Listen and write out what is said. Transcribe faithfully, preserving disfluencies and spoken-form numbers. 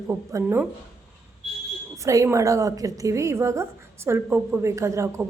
ಉಪ್ಪನ್ನು ಫ್ರೈ ಮಾಡಾಗ ಹಾಕಿರ್ತೀವಿ. ಇವಾಗ ಸ್ವಲ್ಪ ಉಪ್ಪು ಬೇಕಾದರೆ ಹಾಕೋ.